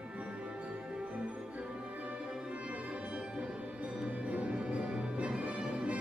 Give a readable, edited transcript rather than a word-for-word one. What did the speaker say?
(no speech)